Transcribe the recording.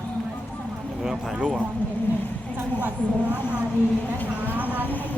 เริ่มถ่ายรูปครับ จังหวัดสุราษฎร์ธานีนะคะ